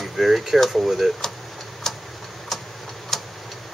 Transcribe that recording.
Be very careful with it.